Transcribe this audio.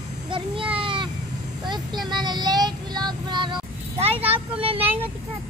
गर्मियाँ हैं तो इसलिए मैंने लेट व्लॉग बना रहा हूँ। गाइस आपको मैं मैंगो दिखाता।